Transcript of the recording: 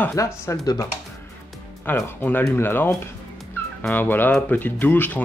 La salle de bain. Alors, on allume la lampe. Hein, voilà, petite douche tranquille.